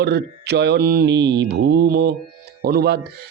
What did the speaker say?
চয়ন্নি ভূম। অনুবাদ।